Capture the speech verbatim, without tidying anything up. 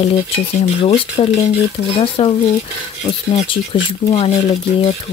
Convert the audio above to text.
पहले अच्छे से हम रोस्ट कर लेंगे, थोड़ा सा वो उसमें अच्छी खुशबू आने लगे और।